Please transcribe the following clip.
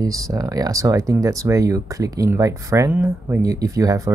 Yeah, so I think that's where you click invite friend if you have